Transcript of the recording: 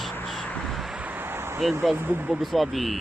Niech was Bóg błogosławi.